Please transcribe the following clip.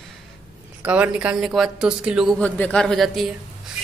Cover निकालने के बाद तो उसकी लोगो बहुत बेकार हो जाती है।